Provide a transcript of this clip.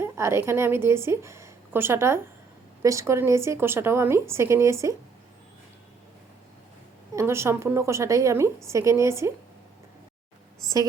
আর এখানে আমি দিয়েছি খোসাটা পেস্ট করে নিয়েছি, খোসাটাও আমি সেঁকে নিয়েছি। এখন সম্পূর্ণ খোসাটাই আমি সেঁকে নিয়েছি। সেঁকে।